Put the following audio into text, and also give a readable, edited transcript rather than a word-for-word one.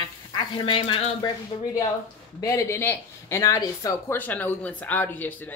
I could have made my own breakfast burrito better than that and all this. So, of course, I know we went to Aldi's yesterday.